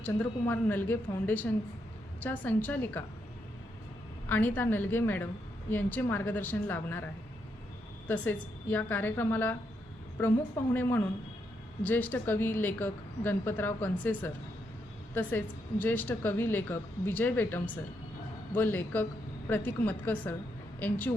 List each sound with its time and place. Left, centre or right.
0.0 s a woman's voice: centre
4.3 s a woman's voice: centre
8.0 s a woman's voice: centre
10.8 s a woman's voice: centre